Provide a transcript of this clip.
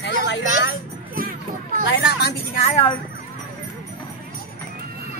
Lấy raបានពីចម្ងាយហើយ។